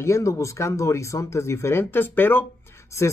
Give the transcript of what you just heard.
Buscando horizontes diferentes, pero se